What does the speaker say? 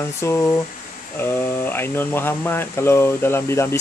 Mansur, Ainun Muhammad kalau dalam bidang.